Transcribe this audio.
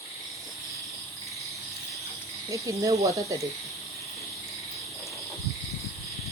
ไม่กินเนื้อวัวตั้งแต่เด็ก